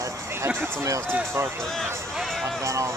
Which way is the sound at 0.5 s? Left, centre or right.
Right.